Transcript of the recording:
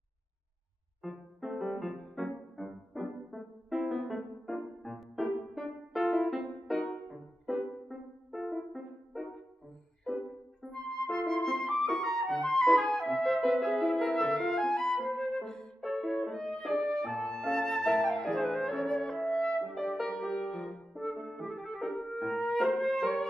(no speech)